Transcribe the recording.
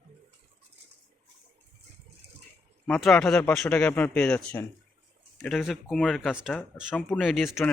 মাত্র 8500 টাকায় আপনারা পেয়ে যাচ্ছেন। এটা হচ্ছে কোমরের কাজটা, সম্পূর্ণ এডি স্টোনের।